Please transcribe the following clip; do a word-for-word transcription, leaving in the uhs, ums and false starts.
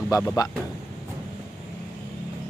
Bababa.